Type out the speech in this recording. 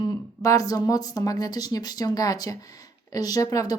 Bardzo mocno magnetycznie przyciągacie, że prawdopodobnie